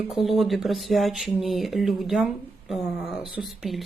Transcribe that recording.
Колоди присвячені людям, суспільству.